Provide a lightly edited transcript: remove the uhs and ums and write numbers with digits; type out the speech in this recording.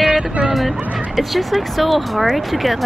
The Parliament. It's just like so hard to get.